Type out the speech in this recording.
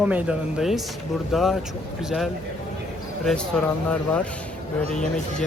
Meydanındayız. Burada çok güzel restoranlar var. Böyle yemek yiyeceğiniz.